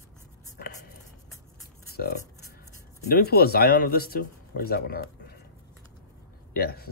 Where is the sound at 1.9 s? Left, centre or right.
Left.